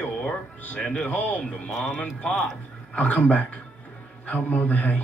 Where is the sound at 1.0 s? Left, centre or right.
Left.